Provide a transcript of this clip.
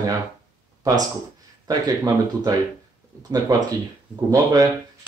Pasków. Tak jak mamy tutaj nakładki gumowe.